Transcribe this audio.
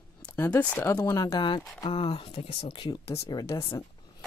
Now this is the other one I got. I think it's so cute. This iridescent.